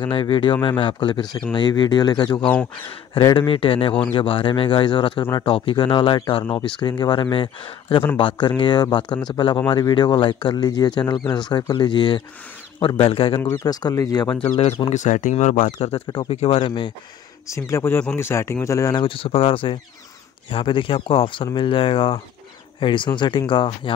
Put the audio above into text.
नई वीडियो में मैं आपके लिए फिर से एक नई वीडियो लेकर चुका हूँ Redmi 10A phone के बारे में गाइस। और आज का अपना टॉपिक होने वाला है turn off screen के बारे में। आज अपन बात करेंगे और बात करने से पहले आप हमारी वीडियो को लाइक कर लीजिए, चैनल पर सब्सक्राइब कर लीजिए और बेल के आइकन को भी प्रेस कर लीजिए। अपन चलते हैं इस फ़ोन की सेटिंग में और बात करते हैं इसके टॉपिक के बारे में। सिंपली आपको जो है फ़ोन की सेटिंग में चले जाना है कुछ इस प्रकार से। यहाँ पे देखिए आपको ऑप्शन मिल जाएगा एडिशनल सेटिंग का। यहाँ।